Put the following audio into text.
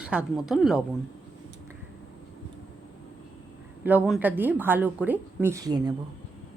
স্বাদ মতন লবণ। লবণটা দিয়ে ভালো করে মিশিয়ে নেব।